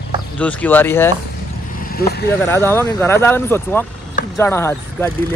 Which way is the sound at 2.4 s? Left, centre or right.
Centre.